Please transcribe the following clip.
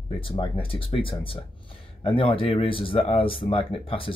It's a magnetic speed sensor. And the idea is that as the magnet passes